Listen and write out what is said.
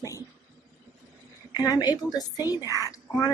Me. And I'm able to say that.